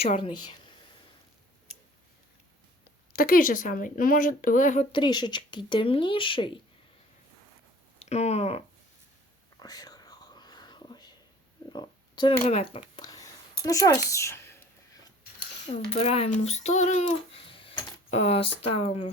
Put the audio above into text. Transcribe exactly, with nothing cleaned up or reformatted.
Чорний. Такий же самий. Ну, може, Лего трішечки темніший. Ну, ось, ось. Ну, це незаметно. Ну що ж, вбираємо в сторону, ставимо.